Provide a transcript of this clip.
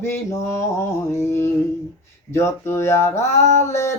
অভিনয় যত আড়ালে।